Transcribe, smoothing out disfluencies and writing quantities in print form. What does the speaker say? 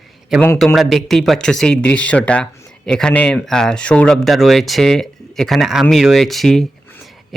এবং তোমরা দেখতেই পাচ্ছ সেই দৃশ্যটা। এখানে সৌরভদা রয়েছে, এখানে আমি রয়েছি।